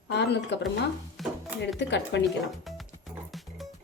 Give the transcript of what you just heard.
ஆறுனதுக்கப்புறமா எடுத்து கட் பண்ணிக்கலாம்.